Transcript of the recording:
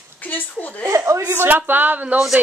Knust hodet ditt. Oi, vi bare Slapp av, nå det.